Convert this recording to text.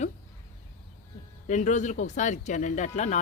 2 రోజులకు ఒకసారి ఇచ్చానండి. అట్లా.